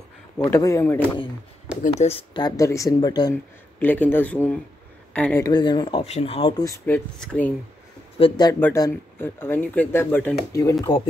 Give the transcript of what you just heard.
Whatever you are meeting in, you can just tap the recent button, click in the zoom, and it will give an option how to split screen. With that button, when you click that button, you can copy.